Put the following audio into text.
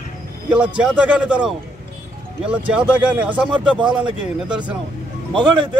ఇలా చేతగాని తరం, ఇలా చేతగాని అసమర్థ పాలనకి నిదర్శనం. మగడైతే.